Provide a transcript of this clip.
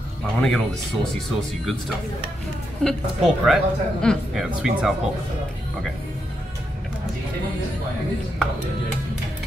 I want to get all this saucy, saucy good stuff. Pork, right? Mm. Yeah, it's sweet and sour pork. Okay.